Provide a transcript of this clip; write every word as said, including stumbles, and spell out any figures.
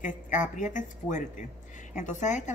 Que aprietes fuerte. Entonces a esta